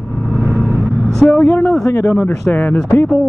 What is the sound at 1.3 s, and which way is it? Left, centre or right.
Speech, left.